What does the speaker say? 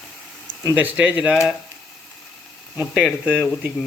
இந்த ஸ்டேஜில் முட்டை எடுத்து ஊற்றிக்கிங்க.